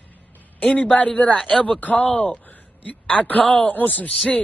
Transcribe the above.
Anybody that I ever call, I call on some shit.